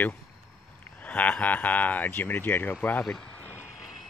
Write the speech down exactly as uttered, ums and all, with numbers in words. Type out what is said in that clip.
Ha ha ha, Jimmy the Hedgehog Prophet.